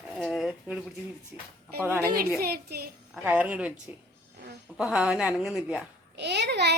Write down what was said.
ഇങ്ങോട്ട് പിടിച്ച് തിരിച്ച്. അപ്പോൾ അത് അനങ്ങില്ല. ആ കയറിങ്ങോട്ട് വലിച്ച്. അപ്പോൾ അവൻ അനങ്ങുന്നില്ല. ഏത്?